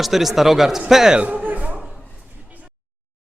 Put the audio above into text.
4 starogard.pl.